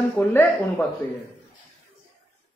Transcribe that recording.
করলে অনুপাত পেয়ে যাবে।